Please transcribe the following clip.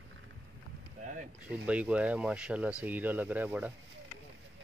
मकसूद भाई को है माशाल्लाह से हीरा लग रहा है बड़ा।